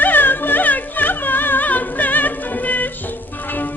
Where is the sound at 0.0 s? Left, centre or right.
Left.